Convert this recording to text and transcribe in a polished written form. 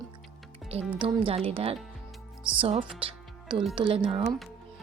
একদম জালিদার, সফট, তুলতুলে নরম।